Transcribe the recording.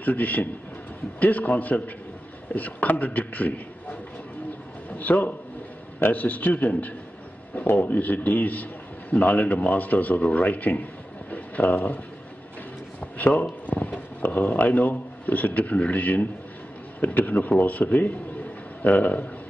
Tradition, this concept is contradictory. So, as a student of, you see, these Nalanda masters of the writing, so I know it's a different religion, a different philosophy.